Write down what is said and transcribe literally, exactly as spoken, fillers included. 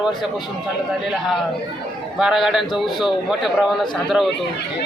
वर्षापासून चालत आलेला हा बारा गाड्यांचा उत्सव मोठ्या प्रमाणात साजरा होतो.